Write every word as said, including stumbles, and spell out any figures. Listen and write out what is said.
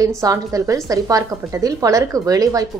சான்றிதழ்கள் சரிபார்க்கப்பட்டதில் பலருக்கு வேலைவாய்ப்பு.